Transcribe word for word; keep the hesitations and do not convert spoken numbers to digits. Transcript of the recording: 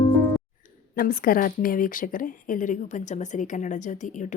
ನಮಸ್ಕಾರ ಆತ್ಮೀಯ ವೀಕ್ಷಕರೇ, ಎಲ್ಲರಿಗೂ ಪಂಚಮಸರಿ ಕನ್ನಡ ಜ್ಯೋತಿ ಯೂಟ್ಯೂಬ್.